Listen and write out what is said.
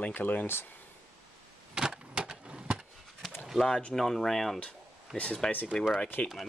Linkaloons. Large non-round. This is basically where I keep my